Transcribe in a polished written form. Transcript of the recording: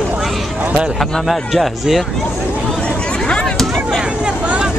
هاي الحمامات جاهزة.